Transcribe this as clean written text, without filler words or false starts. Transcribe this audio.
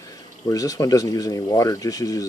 Whereas this one doesn't use any water, it just uses